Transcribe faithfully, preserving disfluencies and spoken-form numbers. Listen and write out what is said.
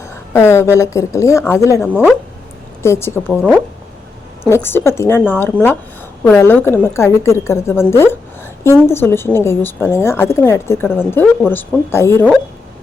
விளக்கு இருக்கு இல்லையா, அதில் நம்ம தேய்ச்சிக்க போகிறோம். நெக்ஸ்ட்டு பார்த்திங்கன்னா நார்மலாக ஓரளவுக்கு நமக்கு அழுக்கு இருக்கிறது வந்து இந்த சொல்யூஷன் நீங்கள் யூஸ் பண்ணுங்கள். அதுக்கு நான் எடுத்துக்கிறது வந்து ஒரு ஸ்பூன் தயிரும்.